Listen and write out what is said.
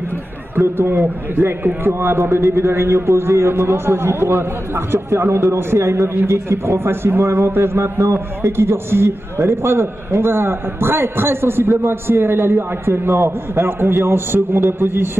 Peloton, les concurrents abordent le début de la ligne opposée au moment choisi pour Arthur Ferlon de lancer I'm Loving It qui prend facilement l'avantage maintenant et qui durcit l'épreuve. On va très très sensiblement accélérer l'allure actuellement alors qu'on vient en seconde position.